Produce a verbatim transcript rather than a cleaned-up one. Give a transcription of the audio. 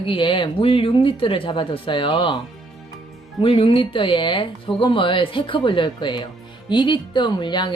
여기에 물 육 리터를 잡아뒀어요. 물 육 리터에 소금을 세 컵을 넣을 거예요. 이 리터 물량에.